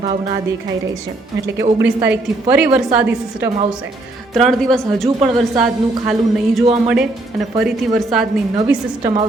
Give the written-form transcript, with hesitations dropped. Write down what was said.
સંભાવના દેખાઈ રહી છે. એટલે કે 19 તારીખથી ફરી વરસાદી સિસ્ટમ આવશે. 3 દિવસ હજુ પણ વરસાદનું ખાલું નહીં જોવા મળે અને ફરીથી વરસાદની નવી સિસ્ટમ આવશે.